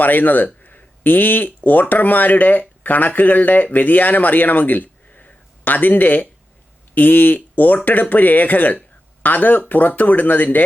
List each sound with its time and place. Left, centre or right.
0.0 s speech: left